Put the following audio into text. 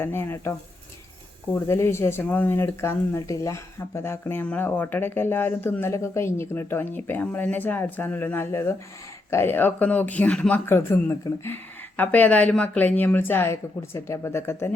തന്നെയാണ് കേട്ടോ. കൂടുതൽ വിശേഷങ്ങളൊന്നും ഇങ്ങനെ എടുക്കാൻ നിന്നിട്ടില്ല. അപ്പോൾ ഇതാക്കണേ നമ്മളെ ഓട്ടടയൊക്കെ എല്ലാവരും തിന്നലൊക്കെ കഴിഞ്ഞിരിക്കണം കേട്ടോ. ഇനിയിപ്പോൾ നമ്മൾ തന്നെ ചായ കുടിച്ചാണല്ലോ നല്ലത് ഒക്കെ നോക്കിയാണ് മക്കൾ തിന്നിക്കണ്. അപ്പോൾ ഏതായാലും മക്കളെ ഇനി നമ്മൾ ചായയൊക്കെ കുടിച്ചിട്ടെ. അപ്പോൾ ഇതൊക്കെ തന്നെ.